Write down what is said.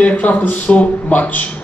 Aircraft is so much.